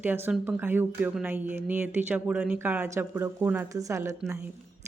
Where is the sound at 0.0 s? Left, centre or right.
Centre.